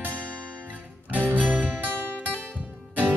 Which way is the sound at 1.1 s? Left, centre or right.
Right.